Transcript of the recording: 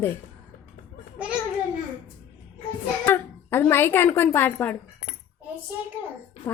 అది మైక్ అనుకొని పాట పాడు.